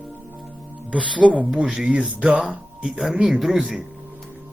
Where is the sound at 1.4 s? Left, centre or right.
Centre.